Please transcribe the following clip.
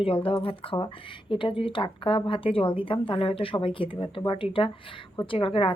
জল দেওয়া ভাত খাওয়া। এটা যদি টাটকা ভাতে জল দিতাম তাহলে হয়তো সবাই খেতে পারতো, বাট এটা হচ্ছে কালকে রাত।